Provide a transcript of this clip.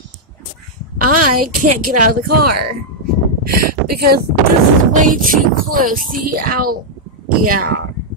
I can't get out of the car because this is way too close. See how, yeah.